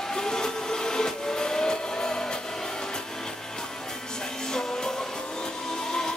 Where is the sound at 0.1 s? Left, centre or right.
Centre.